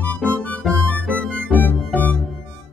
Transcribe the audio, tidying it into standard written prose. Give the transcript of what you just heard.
(no speech)